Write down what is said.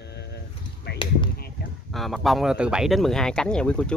7 đến 12 cánh. Mặt bông từ 7 đến 12 cánh nha quý cô chú.